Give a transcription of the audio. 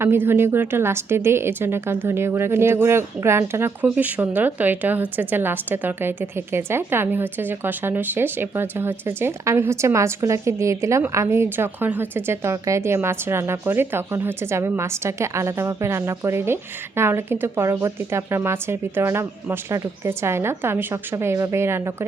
আমি ধনিয়া গুঁড়োটা লাস্টে দিই, এই জন্য, কারণ ধনিয়া গুঁড়া গ্রানটা না খুবই সুন্দর, তো এটা হচ্ছে যে লাস্টে তরকারিতে থেকে যায়। তো আমি হচ্ছে যে কষানো শেষ, এরপর যে হচ্ছে যে আমি হচ্ছে মাছগুলোকে দিয়ে দিলাম। আমি যখন হচ্ছে যে তরকারি দিয়ে মাছ রান্না করি তখন হচ্ছে যে আমি মাছটাকে আলাদাভাবে রান্না করে নিই, নাহলে কিন্তু পরবর্তীতে আপনার মাছের ভিতরে না মশলা ঢুকতে চায় না। তো আমি সবসময় এভাবেই রান্না করি।